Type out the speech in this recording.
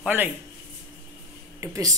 Olha aí. Eu